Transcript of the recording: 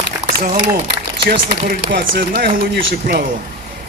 Загалом, чесна боротьба – це найголовніше правило.